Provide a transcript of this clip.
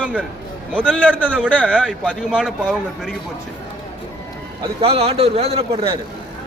முதல்ல இருந்ததை விட இப்ப அதிகமான பாவங்கள் பெருகி போச்சு. அதுக்காக ஆண்டவர் வேதனைப்படுறாரு.